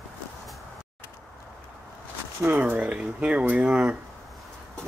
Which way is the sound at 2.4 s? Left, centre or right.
Right.